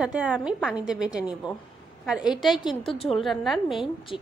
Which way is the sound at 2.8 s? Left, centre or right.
Left.